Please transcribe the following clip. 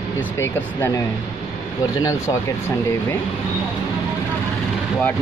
ఈ స్పీకర్స్ దాని original sockets అండి ఇవి. వాటిని.